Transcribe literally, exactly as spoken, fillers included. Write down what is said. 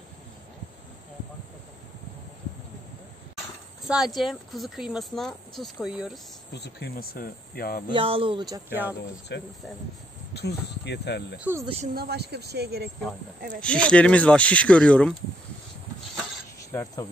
Sadece kuzu kıymasına tuz koyuyoruz. Kuzu kıyması yağlı. Yağlı olacak. Yağlı, kuzu Yağlı olacak. kıyması, evet. Tuz yeterli. Tuz dışında başka bir şeye gerek yok. Aynen. Evet. Şişlerimiz var. Şiş görüyorum. Şişler tabii.